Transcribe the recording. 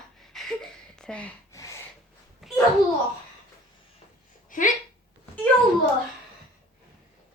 Tamam. Yallah. Yallah.